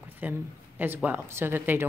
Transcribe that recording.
With them as well, so that they don't.